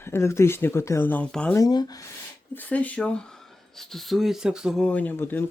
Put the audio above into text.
Електричний котел на опалення і все, що стосується обслуговування будинку.